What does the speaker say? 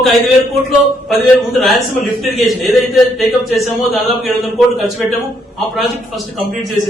ఒక 5,000 కోట్లు 10,000 ముందు రాయలసీమ లిఫ్ట్ ఇరిగేషన్ ఏదైతే టేకప్ చేసామో దాదాపు 700 కోట్లు ఖర్చు పెట్టామో ఆ project first complete చేసి.